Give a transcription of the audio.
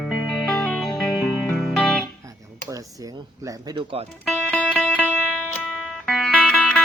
เดี๋ยวผมเปิดเสียงแหลมให้ดูก่อน